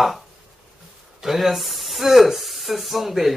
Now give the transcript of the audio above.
왜냐면 ce sont des.